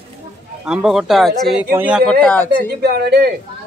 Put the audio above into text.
ଆମ୍ବ ଖଟା ଅଛି, କଇଁଆ ଖଟା ଅଛି।